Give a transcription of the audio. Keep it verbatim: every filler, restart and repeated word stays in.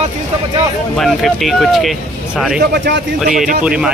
One fifty कुछ के सारे। और ये रही पूरी।